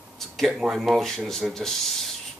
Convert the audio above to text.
To get my emotions and just